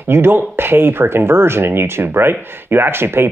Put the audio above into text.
You don't pay per conversion in YouTube, right? You actually pay